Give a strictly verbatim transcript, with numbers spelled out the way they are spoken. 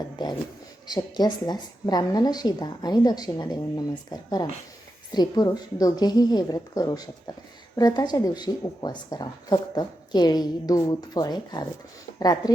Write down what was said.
द्यावी. शक्य असल्यास ब्राह्मणाला शिधा आणि दक्षिणा देऊन नमस्कार करावा. स्त्री पुरुष दोघेही हे व्रत करू शकतात. व्रताच्या दिवशी उपवास करावा. फक्त केळी, दूध, फळे खावेत. रात्री.